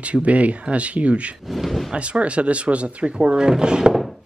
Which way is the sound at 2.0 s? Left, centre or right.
Right.